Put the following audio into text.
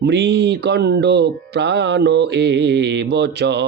মৃকণ্ড প্রাণ এব চ।